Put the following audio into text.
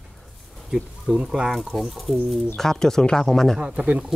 จุดศูนย์กลางของคู ครับจุดศูนย์กลางของมันอ่ะ ถ้าเป็น